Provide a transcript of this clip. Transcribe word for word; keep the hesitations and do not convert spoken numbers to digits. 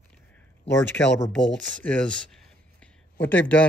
large caliber bolts is what they've done.